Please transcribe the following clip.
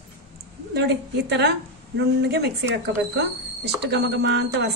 ನೋಡಿ, ಈ ಥರ ನುಣ್ಣಗೆ ಮಿಕ್ಸಿಗೆ ಹಾಕೋಬೇಕು. ಎಷ್ಟು ಘಮ ಘಮ ಅಂತ ವಾಸನೆ.